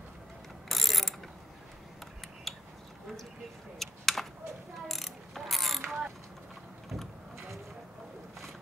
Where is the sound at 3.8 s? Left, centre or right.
Centre.